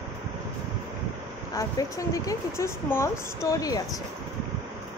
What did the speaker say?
আর পেছন দিকে কিছু স্মল স্টোরি আছে।